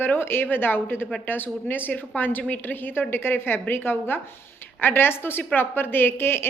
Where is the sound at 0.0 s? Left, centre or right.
Left.